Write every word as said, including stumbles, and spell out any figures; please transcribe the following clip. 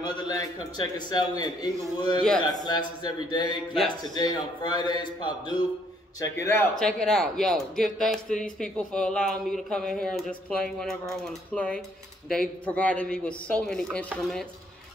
Motherland, come check us out. We in Inglewood. Yes. We got classes every day. Class Yes. today on Fridays. Pop Duke. Check it out. Check it out. Yo, give thanks to these people for allowing me to come in here and just play whenever I want to play. They provided me with so many instruments.